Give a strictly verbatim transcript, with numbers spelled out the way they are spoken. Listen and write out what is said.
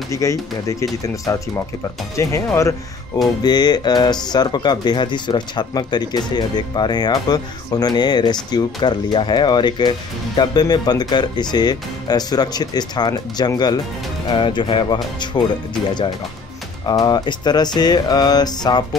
दी गई। यह देखिए, जितेंद्र सारथी मौके पर पहुंचे हैं और वो वे सर्प का बेहद ही सुरक्षात्मक तरीके से, यह देख पा रहे हैं आप, उन्होंने रेस्क्यू कर लिया है और एक डब्बे में बंद कर इसे सुरक्षित स्थान जंगल जो है वह छोड़ दिया जाएगा। इस तरह से सांपों।